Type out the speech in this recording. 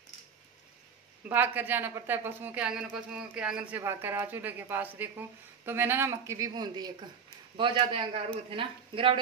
भाग कर जाना पड़ता है पशुओं के आंगन, पशुओं के आंगन से भाग कर आओ चूल्हे के पास। देखो तो मैंने ना मक्की भी भून दी एक, बहुत ज़्यादा अंगार हुए थे ना। ग्राउंड।